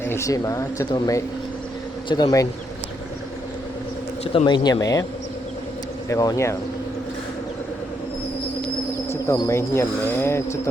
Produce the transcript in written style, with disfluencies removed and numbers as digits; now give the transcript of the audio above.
အိမ်ရှေ့မှာ ကြက်သွန်မိတ် ကြက်သွန်မိတ် ကြက်သွန်မိတ်ညှပ်မယ်။ဘယ်ကောင်ညှပ်အောင်ကြက်သွန်မိတ်ညှပ်မယ်ကြက်။